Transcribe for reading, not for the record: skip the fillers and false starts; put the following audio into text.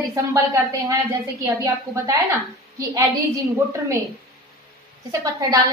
Resemble करते हैं, जैसे कि अभी आपको बताया ना कि एडीज इन वाटर में, जैसे पत्थर डालने।